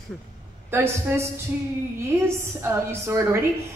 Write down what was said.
Those first 2 years, you saw it already.